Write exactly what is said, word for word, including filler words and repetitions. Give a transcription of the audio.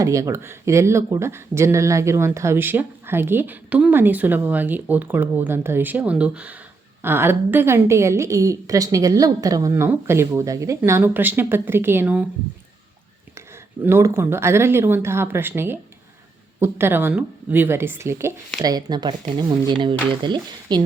ಕಾರ್ಯಗಳು. ಇದೆಲ್ಲ ಕೂಡ ಜನರಲ್ ಆಗಿರುವಂತಹ ವಿಷಯ, ಹಾಗೆಯೇ ತುಂಬಾ ಸುಲಭವಾಗಿ ಓದ್ಕೊಳ್ಬಹುದಂಥ ವಿಷಯ. ಒಂದು ಅರ್ಧ ಗಂಟೆಯಲ್ಲಿ ಈ ಪ್ರಶ್ನೆಗೆಲ್ಲ ಉತ್ತರವನ್ನು ನಾವು ಕಲಿಬಹುದಾಗಿದೆ. ನಾನು ಪ್ರಶ್ನೆ ಪತ್ರಿಕೆಯನ್ನು ನೋಡಿಕೊಂಡು ಅದರಲ್ಲಿರುವಂತಹ ಪ್ರಶ್ನೆಗೆ ಉತ್ತರವನ್ನು ವಿವರಿಸಲಿಕ್ಕೆ ಪ್ರಯತ್ನ ಪಡ್ತೇನೆ ಮುಂದಿನ ವಿಡಿಯೋದಲ್ಲಿ. ಇನ್ನು.